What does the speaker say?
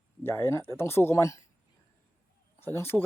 ใหญ่นะแต่ต้องสู้กับมัน เราต้องสู้